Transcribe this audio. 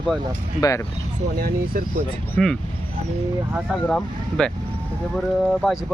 पळणार. बर बर सोन्या आणि सरपंच. आणि हा संग्राम. त्याच्याबरोबर बाजी.